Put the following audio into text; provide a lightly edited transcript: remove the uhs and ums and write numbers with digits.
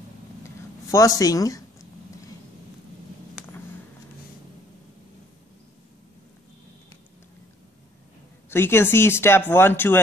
First thing, so you can see step 1, 2